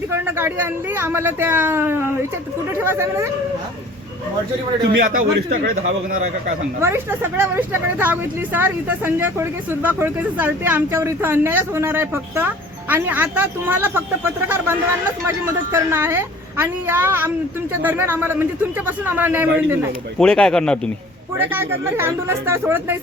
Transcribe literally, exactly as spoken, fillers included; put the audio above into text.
तिकडनं गाडी आणली आम्हाला त्या याच्यात कुठे ठेवायचं आहे म्हणे? तुम्ही आता वरिष्ठाकडे धाव बघणार आहे का, काय सांगणार? वरिष्ठ, सगळ्या वरिष्ठाकडे धाव घेतली सर. इथं संजय खोडके, सुलभा खोडकेचं चालते. आमच्यावर इथं अन्यायच होणार आहे फक्त. आणि आता तुम्हाला फक्त पत्रकार बांधवांनाच माझी मदत करणं आहे आणि या आम- तुमच्या दरम्यान आम्हाला, म्हणजे तुमच्यापासून आम्हाला न्याय मिळून देणार. पुढे काय करणार तुम्ही? पुढे काय करणार? हे आंदोलन स्थळ सोडत नाही.